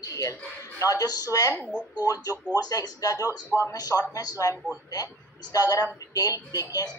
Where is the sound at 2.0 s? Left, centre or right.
Left.